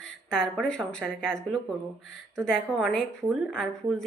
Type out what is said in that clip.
তারপরে সংসারের কাজগুলো করব। তো দেখো অনেক ফুল, আর ফুল।